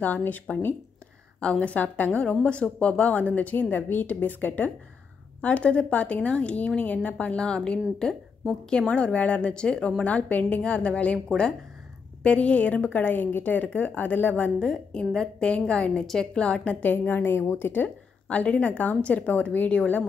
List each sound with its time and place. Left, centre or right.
0.0 s a woman's voice: left
12.2 s a woman's voice: centre
14.6 s a woman's voice: centre; by 17.8 s left
17.8 s a woman's voice: left